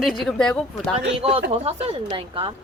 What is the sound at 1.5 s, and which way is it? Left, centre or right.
A woman's voice, right.